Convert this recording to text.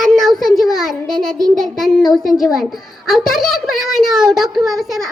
नवसंजीवन, देण्या दीनदलितांना नवसंजीवन. अवतरले एक महामानव डॉक्टर बाबासाहेब.